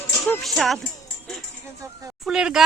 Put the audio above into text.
খুব স্বাদ। ফুলের গাছ।